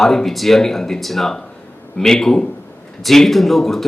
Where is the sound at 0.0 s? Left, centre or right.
Centre.